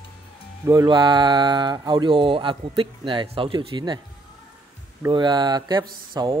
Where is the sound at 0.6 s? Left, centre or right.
Centre.